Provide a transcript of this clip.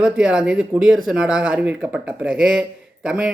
26ஆம் தேதி குடியரசு நாடாக அறிவிக்கப்பட்ட பிறகு தமிழ்.